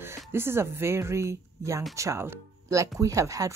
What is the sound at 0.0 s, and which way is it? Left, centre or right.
Speech, right.